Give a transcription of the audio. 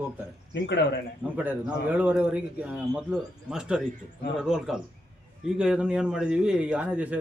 ಹೋಗ್ತಾರೆ. ನಿಮ್ಮ ಕಡೆ ಅವರೇನೆ? ನಮ್ಮ ಕಡೆ ನಾವು 7:30ವರೆಗೆ ಮೊದಲು ಮಾಸ್ಟರ್ ಇತ್ತು, ಅಂದರೆ ರೋಲ್ ಕಾಲ್. ಈಗ ಇದನ್ನು ಏನು ಮಾಡಿದ್ದೀವಿ, ಈ ಆನೆ ದಿವಸ.